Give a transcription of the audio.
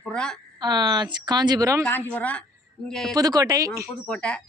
Kanchipuram, இங்கே புதுக்கோட்டை. புதுக்கோட்டை.